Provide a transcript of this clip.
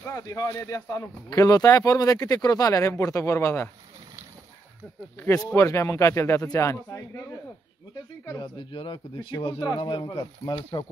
Da, de hane de asta nu. Când l-o taie pe urmă, de câte crotale are în burtă, vorba ta. Câți porci mi-a mâncat el de atâția ani. Nu te sui în căruță. Ia, deci era că de câteva zile n-am mai mâncat. Mai ales că acum.